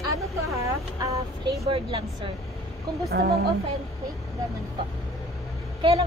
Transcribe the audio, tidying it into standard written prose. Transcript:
Ano to ha? Flavored lang, sir. Kung gusto mong authentic, ganun po. Kaya lang.